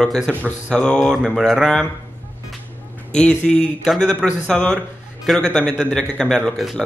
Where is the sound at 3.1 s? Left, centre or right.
Centre.